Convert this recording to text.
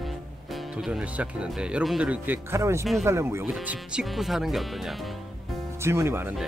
도전을 시작했는데, 여러분들 이렇게 카라반 10년 살려면 뭐 여기다 집 짓고 사는 게 어떠냐 질문이 많은데.